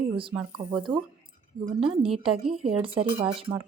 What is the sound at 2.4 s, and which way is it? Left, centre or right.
Speech, centre.